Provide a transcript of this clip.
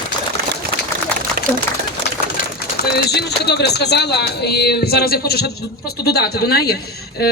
Жіночка добре сказала, і зараз я хочу ще просто додати до неї.